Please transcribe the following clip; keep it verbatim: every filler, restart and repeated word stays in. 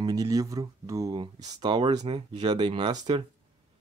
Mini livro do Star Wars, né? Jedi Master.